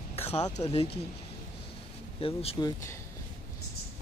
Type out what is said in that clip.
Krat at ligge i. Jeg ved sgu ikke.